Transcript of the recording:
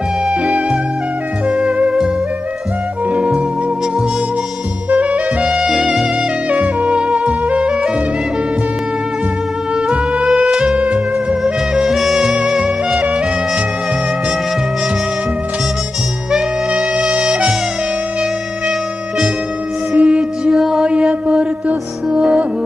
Si gioia porto sole.